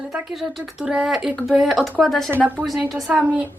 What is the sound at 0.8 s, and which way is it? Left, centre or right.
Speech, centre.